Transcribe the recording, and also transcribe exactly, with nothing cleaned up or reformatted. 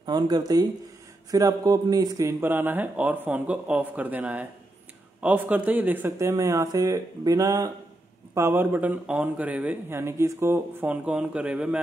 On करते ही फिर आपको अपनी स्क्रीन पर आना है और फ़ोन को ऑफ कर देना है। ऑफ करते ही देख सकते हैं मैं यहाँ से बिना power button on करे हुए, यानी कि इसको फ़ोन को ऑन करे हुए मैं।